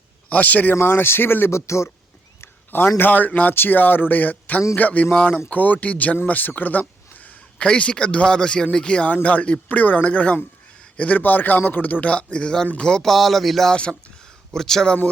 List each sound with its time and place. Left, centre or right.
0.3 s speech: left
0.8 s speech: left
2.4 s a sound: left
3.1 s speech: left
3.5 s speech: left
6.2 s speech: left
7.6 s speech: left
9.2 s a man's voice: left
11.2 s speech: left
12.8 s speech: centre
13.1 s speech: centre